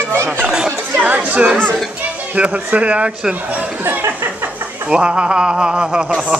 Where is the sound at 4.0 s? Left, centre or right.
Right.